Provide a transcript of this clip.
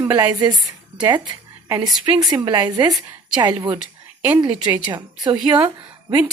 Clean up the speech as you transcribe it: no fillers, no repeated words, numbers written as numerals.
Symbolizes death and spring symbolizes childhood in literature. So here winter.